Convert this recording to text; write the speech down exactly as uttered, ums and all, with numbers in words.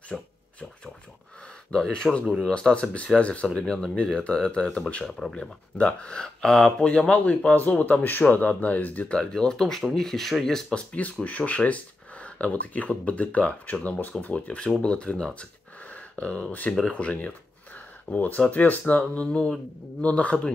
Все, все, все, все. Да, я еще раз говорю, остаться без связи в современном мире — это, это, это большая проблема. Да. А по Ямалу и по Азову там еще одна из деталей. Дело в том, что у них еще есть по списку еще шесть вот таких вот бэ дэ ка в Черноморском флоте. Всего было тринадцать. Семерых уже нет. Вот, соответственно, ну, ну, но на ходу.